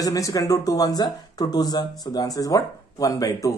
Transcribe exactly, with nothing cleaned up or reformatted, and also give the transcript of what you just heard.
Means you can do two ones, two twos. So the answer is what? one by two.